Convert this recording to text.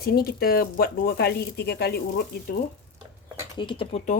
Sini kita buat dua kali, tiga kali urut gitu. Okey, kita potong.